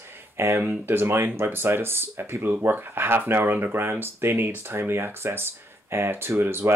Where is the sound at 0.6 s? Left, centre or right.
Right.